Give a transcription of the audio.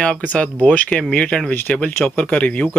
आपके साथ बॉश के meet and vegetable chopper का रिव्यू।